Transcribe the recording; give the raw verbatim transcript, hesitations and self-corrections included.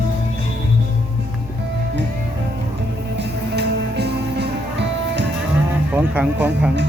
ของขลังของขลัง